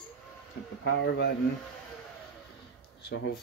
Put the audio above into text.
Hit the power button. So hopefully.